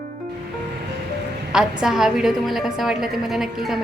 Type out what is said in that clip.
आजचा हा व्हिडिओ तुम्हाला कसा वाटला ते मला नक्की कमेंट.